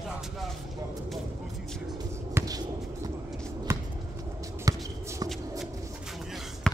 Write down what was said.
14-6.